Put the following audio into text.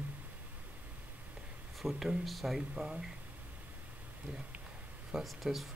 Footer, sidebar. Yeah, first is.